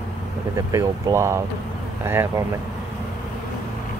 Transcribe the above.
Look at that big old blob I have on me.